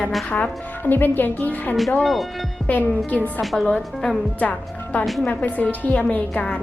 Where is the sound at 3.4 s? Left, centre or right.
Centre.